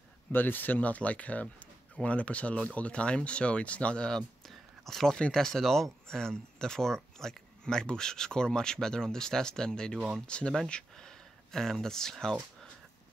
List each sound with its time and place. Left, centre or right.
0.3 s speech: left; by 4.2 s centre
4.5 s a sound: centre
5.1 s speech: centre